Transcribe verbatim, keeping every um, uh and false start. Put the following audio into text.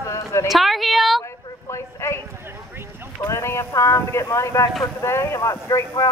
Tar Heel. Through place eight. Plenty of time to get money back for today and lots of great.